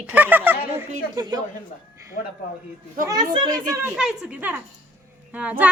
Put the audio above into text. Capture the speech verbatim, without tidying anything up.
मोकळी देते. वडापाव हे ते. हा, सगळं सगळं खायचं की धरा. हा.